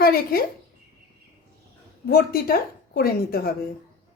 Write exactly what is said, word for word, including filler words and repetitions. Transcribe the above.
রেখে ভর্তিটা করে নিতে হবে।